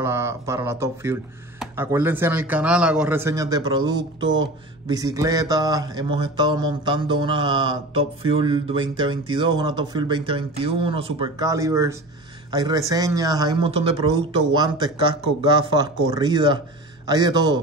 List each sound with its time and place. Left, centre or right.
0.0 s speech: centre
3.8 s speech: right
4.8 s speech: centre
8.2 s a sound: right
9.0 s speech: centre